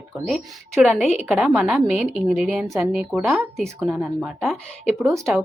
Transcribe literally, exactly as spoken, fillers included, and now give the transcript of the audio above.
పెట్టుకోండి. చూడండి, ఇక్కడ మన మెయిన్ ఇంగ్రీడియంట్స్ అన్నీ కూడా తీసుకున్నాను అనమాట. ఇప్పుడు స్టవ్.